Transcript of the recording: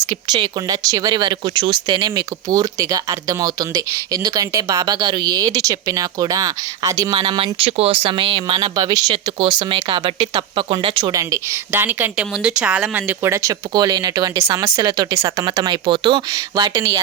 Skip చేయకుండా చివరి వరకు చూస్తేనే మీకు పూర్తిగా అర్థమవుతుంది. ఎందుకంటే బాబాగారు ఏది చెప్పినా కూడా అది మన మంచి కోసమే, మన భవిష్యత్తు కోసమే కాబట్టి తప్పకుండా చూడండి. దానికంటే ముందు చాలామంది కూడా చెప్పుకోలేనటువంటి సమస్యలతోటి సతమతమైపోతూ వాటిని